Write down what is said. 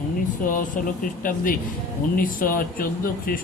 1916 খ্রিস্টাব্দে 1914।